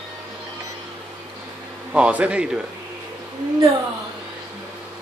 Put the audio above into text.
Oh, is that how you do it? No.